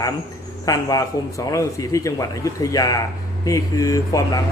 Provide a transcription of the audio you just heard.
3 ธันวาคม 2564 ที่จังหวัดอยุธยา นี่คือฟอร์มหลัง